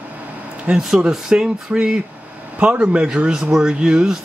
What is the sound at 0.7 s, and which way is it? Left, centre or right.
Speech, centre.